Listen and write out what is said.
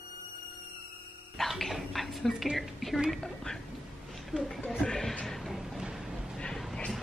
Okay, I'm so scared. Here we go. Look, there's a